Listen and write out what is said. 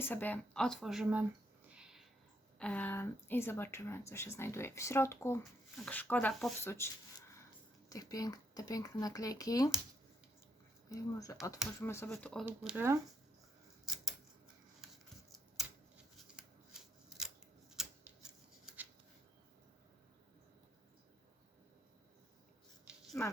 Sobie otworzymy i zobaczymy, co się znajduje w środku. Tak szkoda popsuć te piękne naklejki. I może otworzymy sobie tu od góry. Mamy.